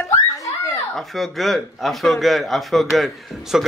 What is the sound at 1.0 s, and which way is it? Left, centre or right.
A man's voice, centre.